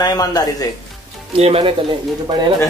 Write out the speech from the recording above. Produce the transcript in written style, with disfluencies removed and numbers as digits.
ईमानदारी से। ये मैंने तले, ये जो पड़े हैं ना।